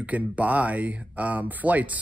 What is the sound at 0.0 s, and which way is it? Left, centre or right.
Speech, right.